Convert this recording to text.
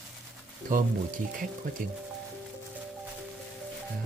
Thơm mùi chi khác quá chừng.